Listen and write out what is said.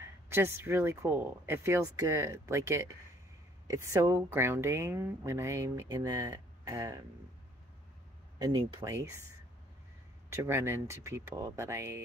Just really cool. It feels good. Like it's so grounding when I'm in a new place to run into people that I